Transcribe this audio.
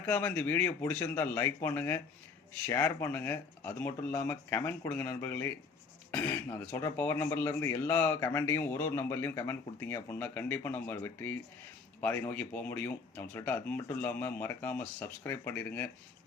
மறக்காமல் இந்த வீடியோ பிடிச்சிருந்தால் லைக் பண்ணுங்கள், ஷேர் பண்ணுங்கள். அது மட்டும் இல்லாமல் கமெண்ட் கொடுங்க நண்பர்களே. நான் அந்த சொல்கிற பவர் நம்பர்லேருந்து எல்லா கமெண்ட்டையும் ஒரு ஒரு நம்பர்லேயும் கமெண்ட் கொடுத்தீங்க அப்படின்னா கண்டிப்பாக நம்ம வெற்றி பாதை நோக்கி போக முடியும் அப்படின்னு சொல்லிட்டு, அது மட்டும் இல்லாமல் மறக்காமல் சப்ஸ்கிரைப் பண்ணிடுங்க.